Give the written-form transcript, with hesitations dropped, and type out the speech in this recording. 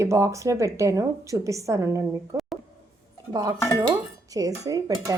ఈ బాక్స్లో పెట్టాను, చూపిస్తాను మీకు. బాక్స్లో చేసి పెట్టాను.